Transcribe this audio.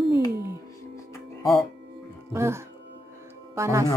Yummy. Hot. Panas.